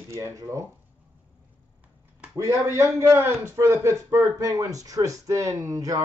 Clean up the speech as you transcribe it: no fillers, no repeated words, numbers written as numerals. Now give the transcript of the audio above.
DeAngelo. We have a Young Guns for the Pittsburgh Penguins, Tristan.